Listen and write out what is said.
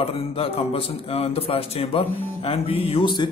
In the combustion in the flash chamber, and we use it.